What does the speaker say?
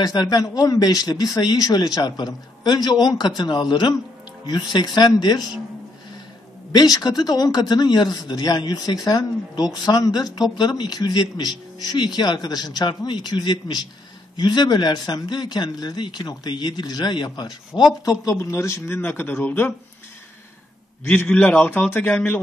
Arkadaşlar ben 15 ile bir sayıyı şöyle çarparım. Önce 10 katını alırım. 180'dir. 5 katı da 10 katının yarısıdır. Yani 180 90'dır. Toplarım 270. Şu iki arkadaşın çarpımı 270. 100'e bölersem de kendileri de 2.7 lira yapar. Hop topla bunları, şimdi ne kadar oldu? Virgüller alt alta gelmeli.